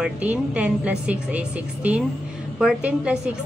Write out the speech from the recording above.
14. 10 plus 6 ay 16. 14 plus 6